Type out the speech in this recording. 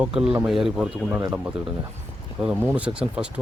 Local நம்ம ஏறி போகிறதுக்கு உண்டான இடம் பார்த்துக்கிடுங்க. அதாவது 3 செக்ஷன். ஃபஸ்ட்டு.